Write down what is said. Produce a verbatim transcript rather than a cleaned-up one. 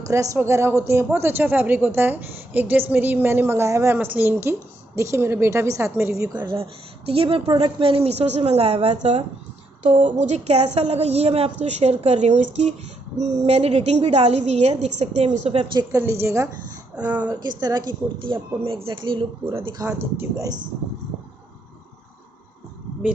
Crest वगैरह होती हैं, बहुत अच्छा फैब्रिक होता है। एक ड्रेस मेरी मैंने मंगाया हुआ है मसलिन की, देखिए मेरा बेटा भी साथ में रिव्यू कर रहा है। तो ये मैं प्रोडक्ट मैंने मीशो से मंगाया हुआ था, तो मुझे कैसा लगा ये मैं आपसे शेयर कर रही हूँ। इसकी मैंने रेटिंग भी डाली हुई है, देख सकते हैं मीशो पे, आप चेक कर लीजिएगा। आ, किस तरह की कुर्ती आपको मैं एग्जैक्टली लुक पूरा दिखा देती हूँ गाइस।